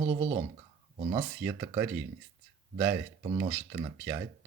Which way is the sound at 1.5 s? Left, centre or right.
Centre.